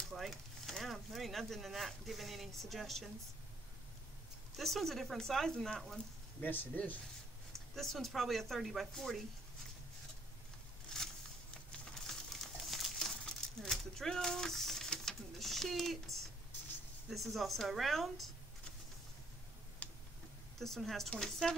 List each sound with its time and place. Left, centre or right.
0.1 s speech: centre
4.6 s speech: centre
6.4 s speech: left
7.5 s speech: centre
10.9 s a sound: centre
11.7 s crumpling: centre
13.2 s a sound: centre
17.1 s speech: centre
19.8 s tick-tock: centre
20.5 s speech: centre